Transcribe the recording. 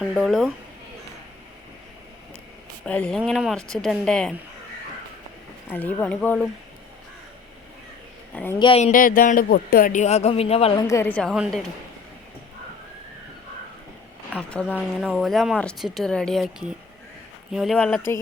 കണ്ടോളൂ, എല്ലാം ഇങ്ങനെ മറിച്ചിട്ടുണ്ടേ, അല്ലെങ്കിൽ പണി പോളും. അല്ലെങ്കിൽ അതിന്റെ ഇതാണ്ട് പൊട്ടും അടിഭാഗം, പിന്നെ വെള്ളം കയറി ചാവേണ്ടി വരും. അപ്പോൾ അങ്ങനെ ഓല മറിച്ചിട്ട് റെഡിയാക്കി. ഇനി ഓല് വെള്ളത്തേക്ക്.